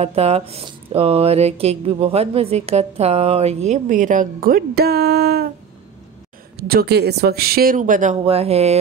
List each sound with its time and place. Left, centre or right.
0.0 s speech: right
6.5 s speech: right